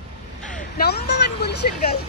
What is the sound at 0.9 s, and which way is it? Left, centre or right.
Vehicle, left.